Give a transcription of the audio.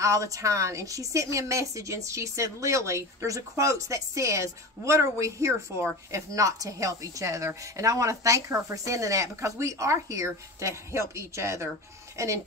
All the time. And she sent me a message and she said, Lily, there's a quote that says, what are we here for if not to help each other? And I want to thank her for sending that, because we are here to help each other. And in